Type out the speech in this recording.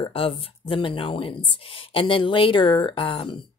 Of the Minoans. And then later,